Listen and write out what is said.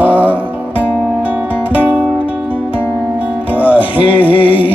But hey.